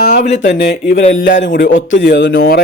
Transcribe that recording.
രാവിലെ തന്നെ ഇവരെല്ലാരും കൂടി ഒത്തുചേർന്ന് നോറ.